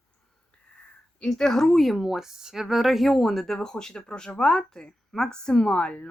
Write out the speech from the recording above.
Інтегруємось в регіони, де ви хочете проживати, максимально.